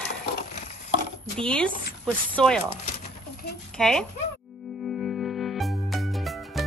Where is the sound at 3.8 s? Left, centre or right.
Centre.